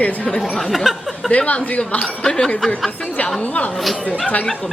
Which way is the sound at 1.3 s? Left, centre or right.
Left.